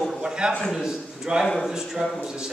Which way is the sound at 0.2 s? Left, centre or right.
Right.